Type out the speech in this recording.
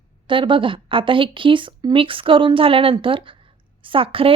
तर बघा, आता हे खीस मिक्स करून झाल्यानंतर साखरे.